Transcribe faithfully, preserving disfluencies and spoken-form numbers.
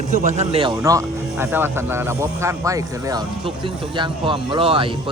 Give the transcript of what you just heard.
คือว่าท่านแล้วเนาะอ่าแต่ว่าสันระบบคานไฟขึ้นแล้วทุกสิ่งทุกอย่างพร้อมรอไอ้